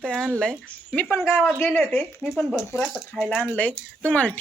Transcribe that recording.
ते आणलंय. मी पण गावात गेले होते, मी पण भरपूर असं खायला आणलंय तुम्हाला.